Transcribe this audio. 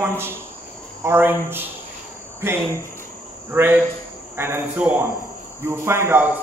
Orange, pink, red, and so on. You'll find out.